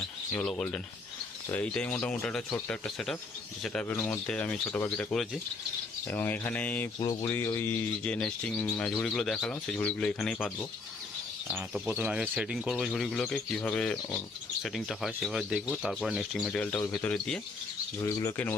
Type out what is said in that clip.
Yellow golden. তো এইটাই মোটামুটি একটা ছোট্ট একটা সেট আপ, সেট আপের মধ্যে আমি ছোটো পাখিটা করেছি। এবং এখানেই পুরোপুরি ওই যে নেস্টিং ঝুড়িগুলো দেখালাম, সেই ঝুড়িগুলো এখানেই পাতবো। তো প্রথমে আগে সেটিং করবো ঝুড়িগুলোকে, কীভাবে সেটিংটা হয় সেভাবে দেখবো, তারপরে নেস্টিং মেটেরিয়ালটা ওর ভেতরে দিয়ে ঝুড়িগুলোকে।